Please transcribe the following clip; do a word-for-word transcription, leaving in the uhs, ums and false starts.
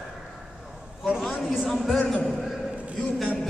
Quran is unburnable. You can.